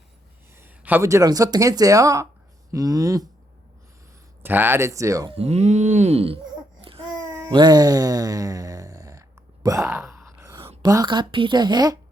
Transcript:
아버지랑 소통했어요? 잘했어요. 왜? 뭐가 필요해?